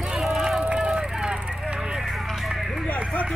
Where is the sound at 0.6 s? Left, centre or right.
Centre.